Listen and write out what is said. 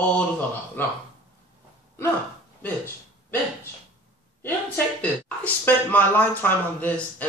Hold the fuck up. No. No. Bitch. Bitch. You don't take this. I spent my lifetime on this.